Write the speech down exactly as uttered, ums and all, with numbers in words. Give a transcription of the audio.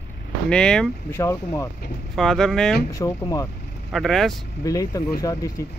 Name? Vishal Kumar. Father name? Ashok Kumar. Address? Village Tangosha, district.